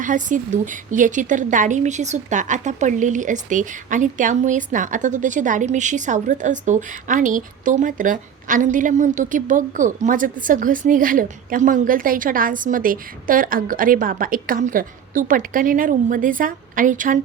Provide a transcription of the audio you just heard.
हा सिद्धू याची तर दाढी मिशीसुद्धा आता पडलेली असते आणि त्यामुळेच ना आता तो त्याची दाढी मिशी सावरत असतो आणि तो मात्र आनंदीला म्हणतो की बघ गं, माझं तर सगळंच निघालं त्या मंगलताईच्या डान्समध्ये. तर अरे बाबा, एक काम कर, तू पटकन ना रूममध्ये जा आणि छान.